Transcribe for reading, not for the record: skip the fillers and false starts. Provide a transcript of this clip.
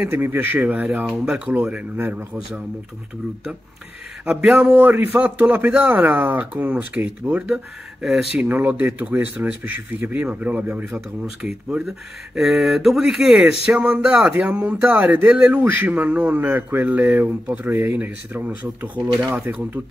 Mi piaceva, era un bel colore, non era una cosa molto molto brutta. Abbiamo rifatto la pedana con uno skateboard. Sì, non l'ho detto questo nelle specifiche prima, però l'abbiamo rifatta con uno skateboard. Dopodiché siamo andati a montare delle luci, ma non quelle un po' troiaine che si trovano sotto, colorate con tutti